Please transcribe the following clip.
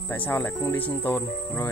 Tại sao lại không đi sinh tồn? Rồi.